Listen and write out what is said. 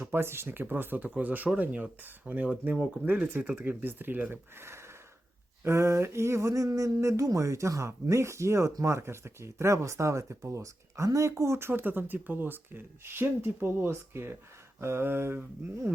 Пасічники просто тако зашорені, от вони одним оком дивляться і то таким підстріляним. І вони не думають, ага, в них є от маркер такий, треба ставити полоски. А на якого чорта там ті полоски? З чим ті полоски? Ну,